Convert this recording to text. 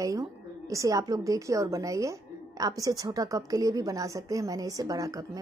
हूँ। इसे आप लोग देखिए और बनाइए। आप इसे छोटा कप के लिए भी बना सकते हैं, मैंने इसे बड़ा कप में।